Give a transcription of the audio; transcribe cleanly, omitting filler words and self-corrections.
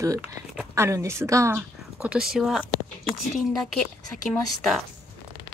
プあるんですが、今年は一輪だけ咲きました。